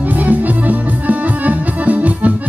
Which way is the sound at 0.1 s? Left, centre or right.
Right.